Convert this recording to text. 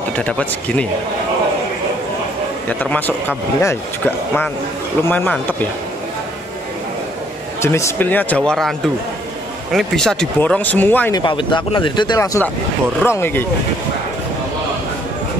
Udah dapat segini ya. Ya termasuk kambingnya juga lumayan mantep ya. Jenis spilnya Jawa Randu. Ini bisa diborong semua ini Pak Wit. Aku nanti langsung tak borong ini.